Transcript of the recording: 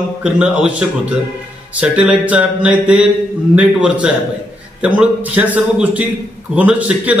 करणं आवश्यक होतं. सॅटेलाईटचं ॲप नाही, ते नेटवरचं ॲप आहे, त्यामुळं ह्या सर्व गोष्टी होणं शक्य.